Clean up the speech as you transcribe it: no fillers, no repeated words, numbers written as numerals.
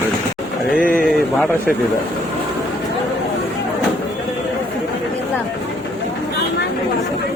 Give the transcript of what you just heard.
ಅರೇ, ಭಾಳ ರಶ್ ಐತಿ ಇದು.